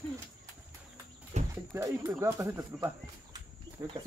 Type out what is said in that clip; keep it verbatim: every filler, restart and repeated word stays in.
Ay, cuidado, cuidado, perritos, disculpa. Creo que